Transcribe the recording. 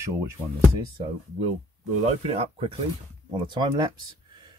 Sure which one this is, so we'll open it up quickly on a time lapse.